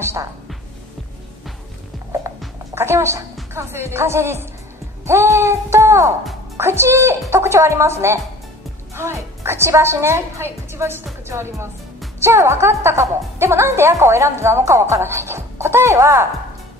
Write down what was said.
した。書けました。完成です。完成です。口、特徴ありますね。はい。くちばしね。はい、くちばし特徴あります。じゃあ分かったかも。でもなんで赤を選んでたのか分からないけど。答えは、